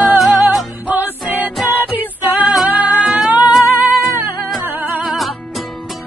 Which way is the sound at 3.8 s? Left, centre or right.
Right.